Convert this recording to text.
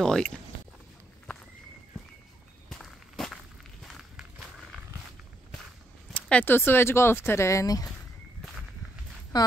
Oj. E, tu su već golf tereni.